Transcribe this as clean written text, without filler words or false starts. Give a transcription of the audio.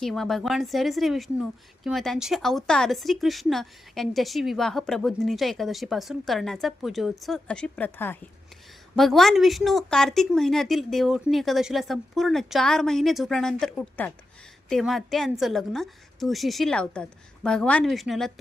किंवा भगवान श्री श्री विष्णू किंवा त्यांचे अवतार श्रीकृष्ण यांच्याशी विवाह प्रबोधिनीच्या एकादशीपासून करण्याचा पूजोत्सव अशी प्रथा आहे. भगवान विष्णू कार्तिक महिन्यातील देवउठणी एकादशीला संपूर्ण 4 महिने झोपल्यानंतर उठतात, तेव्हा त्यांचं लग्न तुळशीशी लावतात. भगवान विष्णूला.